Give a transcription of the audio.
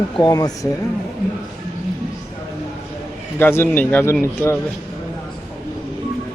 কম আছে। গাজর নেই, গাজর নিতে হবে।